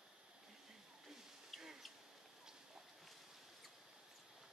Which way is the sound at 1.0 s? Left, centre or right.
Centre.